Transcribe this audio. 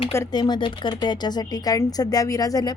करते, मदत करते याच्यासाठी, कारण सध्या विरा झाल्या.